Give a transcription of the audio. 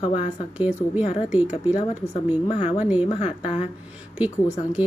Bhagavā sakkesu viharati kapilavatthusmiṃ mahāvane mahatā bhikkhusaṅghena